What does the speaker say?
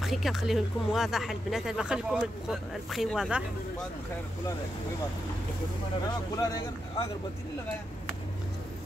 Prix كنخليه لكم واضح البنات، أنا بخلي لكم ال prix واضح. खुला रहेगा, कोई बात नहीं। खुला रहेगा, अगरबत्ती नहीं लगाया।